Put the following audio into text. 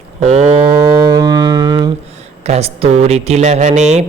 ஓம் கஸ்தூரி திலகனே.